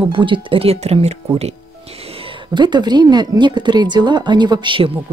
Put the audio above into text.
Будет ретро-Меркурий. В это время некоторые дела, они вообще могут